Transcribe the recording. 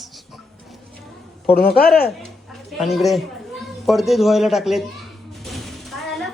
फोडू नका रे. आणि इकडे पडदे धुवायला टाकलेत.